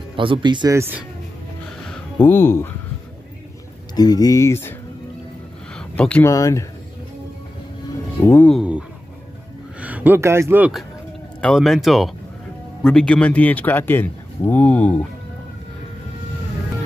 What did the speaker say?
Puzzle pieces. Ooh. DVDs. Pokemon. Ooh. Look, guys, look. Elemental. Ruby Gillman Teenage Kraken. Ooh.